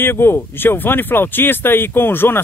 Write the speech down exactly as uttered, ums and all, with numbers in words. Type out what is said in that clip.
Amigo Giovanni Flautista e com o Jonas.